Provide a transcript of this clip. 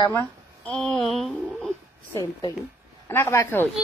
មកសើមពេញអាណាក្បាលខូច។